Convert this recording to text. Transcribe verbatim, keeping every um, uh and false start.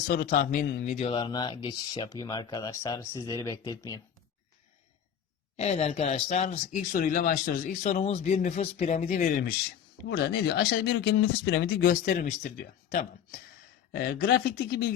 Soru tahmin videolarına geçiş yapayım arkadaşlar. Sizleri bekletmeyeyim. Evet arkadaşlar, ilk soruyla başlıyoruz. İlk sorumuz bir nüfus piramidi verilmiş. Burada ne diyor? Aşağıda bir ülkenin nüfus piramidi gösterilmiştir diyor. Tamam. E, grafikteki bilgi